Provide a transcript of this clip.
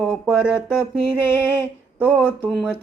परत फिरे तो तुम.